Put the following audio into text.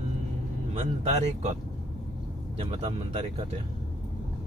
Mentarikot. Jembatan Mentarikot ya.